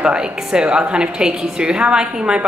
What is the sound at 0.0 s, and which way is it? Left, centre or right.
A woman's voice, centre.